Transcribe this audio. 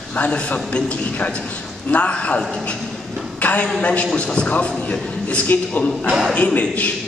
Meine Verbindlichkeit, nachhaltig. Kein Mensch muss was kaufen hier. Es geht um ein Image.